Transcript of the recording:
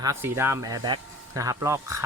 ครับสีดำแอร์แบ็กนะครับรอบ